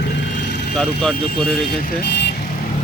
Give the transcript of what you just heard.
কারুকার্য করে রেখেছে।